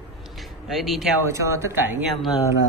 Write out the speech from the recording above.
Đấy, đi theo cho tất cả anh em là.